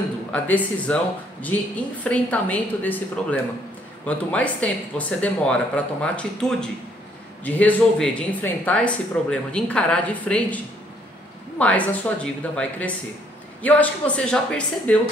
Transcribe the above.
A decisão de enfrentamento desse problema. Quanto mais tempo você demora para tomar atitude de resolver, de enfrentar esse problema, de encarar de frente, mais a sua dívida vai crescer. E eu acho que você já percebeu.